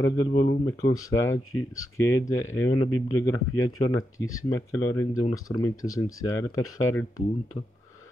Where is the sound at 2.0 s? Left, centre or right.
Centre.